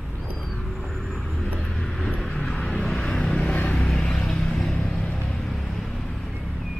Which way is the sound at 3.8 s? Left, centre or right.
Centre.